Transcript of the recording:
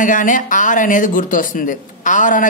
అనగానే ఆర్ అనేది గుర్తొస్తుంది. ఆర్.